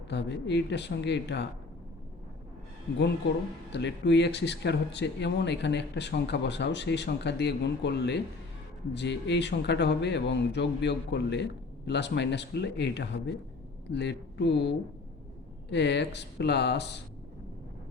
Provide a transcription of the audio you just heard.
হবে। এইটার সঙ্গে এটা গুণ করো, তাহলে two x square হচ্ছে। এমন এখানে একটা সংখ্যা বসাও, সেই সংখ্যা দিয়ে গুণ করলে যে এই সংখ্যাটা হবে এবং যোগ বিয়োগ করলে, প্লাস মাইনাস করলে এইটা হবে। তাহলে two x plus.